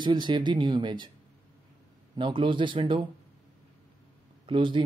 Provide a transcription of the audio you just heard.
This will save the new image. Now close this window, close the